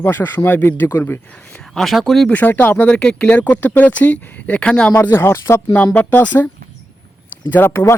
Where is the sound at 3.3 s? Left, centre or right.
Left.